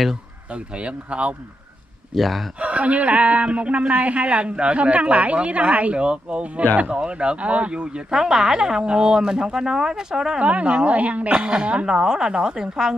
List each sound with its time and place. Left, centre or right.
0.7 s speech: right
2.1 s speech: centre
2.6 s a woman's voice: right
8.1 s speech: centre
10.4 s speech: right
10.9 s a woman's voice: right
11.4 s speech: right
11.9 s speech: right